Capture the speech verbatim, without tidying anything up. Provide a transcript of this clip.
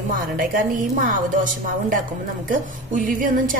മാറണ്ടായി. കാരണം ഈ മാവ് ദോശമാവ് ഉണ്ടാക്കുമ്പോൾ നമുക്ക് ഉലുവയൊന്നും.